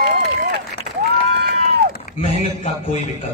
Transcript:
मेहनत का कोई विकल्प।